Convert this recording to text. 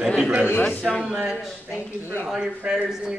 Thank you for everything. Thank you so much. Thank you for all your prayers and your.